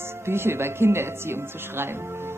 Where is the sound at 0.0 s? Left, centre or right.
Right.